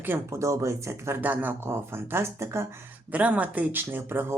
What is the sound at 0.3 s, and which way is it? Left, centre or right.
Speech, right.